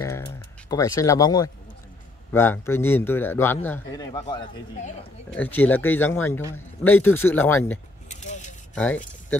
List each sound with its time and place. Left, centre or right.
0.0 s speech: centre
5.3 s speech: centre
8.1 s a sound: left
8.7 s speech: centre